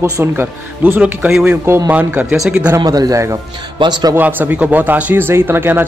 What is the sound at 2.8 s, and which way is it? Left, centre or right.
Speech, right.